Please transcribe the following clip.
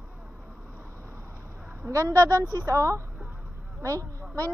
Ang ganda doon, sis, oh. May